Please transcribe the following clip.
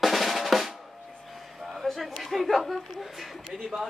Prochaine série Gorgoprout. Mais des.